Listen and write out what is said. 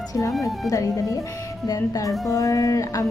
ছিলাম একটু দাঁড়িয়ে দাঁড়িয়ে। দেন তারপর আমি।